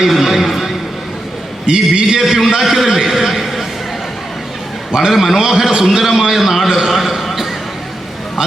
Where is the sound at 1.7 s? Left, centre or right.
Right.